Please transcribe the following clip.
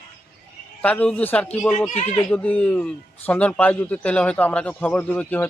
তাদের উদ্দেশ্যে আর কি বলবো, কি কি যে যদি সন্ধান পাই যদি, তাহলে হয়তো আমরাকে খবর দেবে কি হয়।